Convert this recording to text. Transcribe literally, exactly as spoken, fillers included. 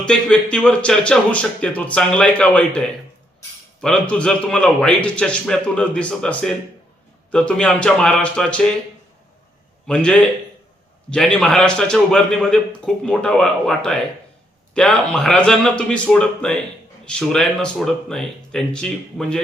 प्रत्येक व्यक्तीवर चर्चा होऊ शकते, तो चांगला आहे का वाईट आहे. परंतु जर तुम्हाला वाईट चष्म्यातूनच दिसत असेल तर तुम्ही आमच्या महाराष्ट्राचे, म्हणजे ज्यांनी महाराष्ट्राच्या उभारणीमध्ये खूप मोठा वा वाटा आहे, त्या महाराजांना तुम्ही सोडत नाही, शिवरायांना सोडत नाही, त्यांची म्हणजे.